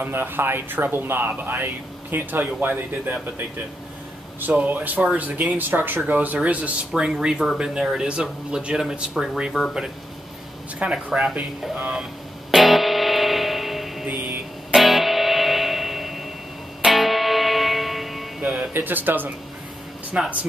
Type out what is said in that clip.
On the high treble knob. I can't tell you why they did that, but they did. So as far as the gain structure goes, there is a spring reverb in there. It is a legitimate spring reverb, but it's kind of crappy. It just doesn't, it's not smooth.